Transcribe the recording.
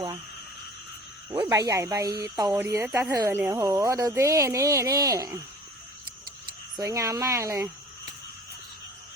อุ้ยใบใหญ่ใบโตดีนะจ๊ะเธอเนี่ยโหดูดินี่นี่ สวยงามมากเลย